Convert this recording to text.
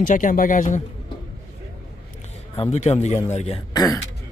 Akam bagajini. Hamdukam deganlarga.